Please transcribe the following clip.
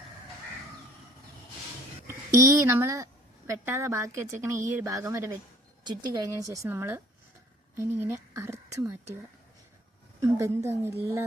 ഈ നമ്മൾ വെട്ടാതെ ബാക്കി വെച്ചേക്കണ ഈ ഒരു ഭാഗം വരെ ചുറ്റി കഴിഞ്ഞതിന് ശേഷം നമ്മൾ അതിനിങ്ങനെ അറുത്ത് മാറ്റുക. ബന്ധം.